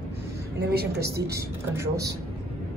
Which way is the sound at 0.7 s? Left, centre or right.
Right.